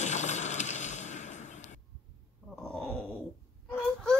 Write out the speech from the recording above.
Oh.